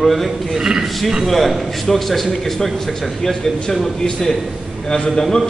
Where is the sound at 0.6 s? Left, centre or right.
Right.